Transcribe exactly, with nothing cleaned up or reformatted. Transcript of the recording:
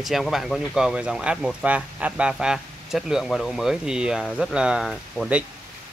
Chị em các bạn có nhu cầu về dòng át một pha, át ba pha, chất lượng và độ mới thì rất là ổn định.